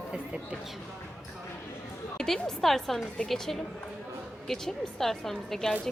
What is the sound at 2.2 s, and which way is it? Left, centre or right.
Speech, centre.